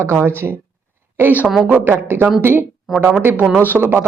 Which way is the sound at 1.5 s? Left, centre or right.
Centre.